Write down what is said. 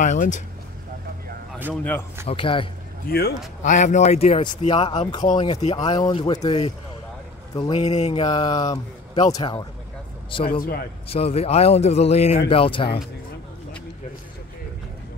Island? I don't know. Okay. Do you? I have no idea. I'm calling it the island with the leaning bell tower. So That's right. So the island of the leaning bell tower. Let me get a picture.